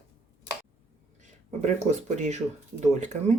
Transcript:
Абрикос поріжу дольками.